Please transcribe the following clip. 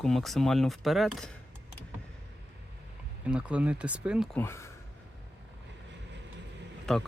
Максимально вперед і наклонити спинку. Так.